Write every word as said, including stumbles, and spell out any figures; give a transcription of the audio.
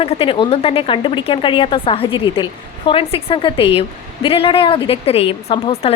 സംഘത്തിന് ഒന്നും തന്നെ കണ്ടുപിടിക്കാൻ കഴിയാത്ത സാഹചര്യത്തിൽ ഫോറൻസിക് സംഘത്തെയും വിരലടയാള വിദഗ്ധരെയും സംഭവസ്ഥലത്ത്.